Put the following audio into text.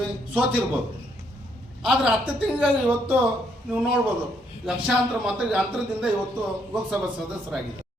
ಸೋತಿರ್ಬೋದು. ಆದರೆ 10 ತಿಂಗಳಲ್ಲಿ ಇವತ್ತು ನೀವು ನೋಡ್ಬೋದು, ಲಕ್ಷಾಂತರ ಮತ ಅಂತರದಿಂದ ಇವತ್ತು ಲೋಕಸಭಾ ಸದಸ್ಯರಾಗಿದ್ದಾರೆ.